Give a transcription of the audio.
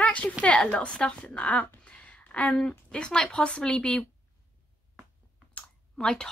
Actually fit a lot of stuff in that. This might possibly be my